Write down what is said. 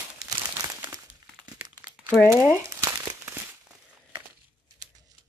Rare.